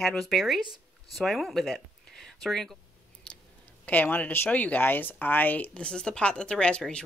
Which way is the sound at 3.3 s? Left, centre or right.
Centre.